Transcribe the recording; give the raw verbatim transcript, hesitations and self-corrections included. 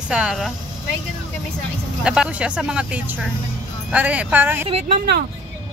Sarah. May ganun kami sa isang Dapat siya sa mga teacher. Pare, parang, meet ma'am, no?